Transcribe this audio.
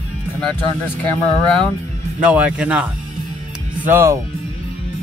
Can I turn this camera around? No, I cannot. So,